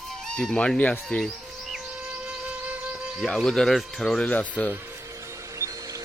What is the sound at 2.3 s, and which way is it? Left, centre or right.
Music, centre.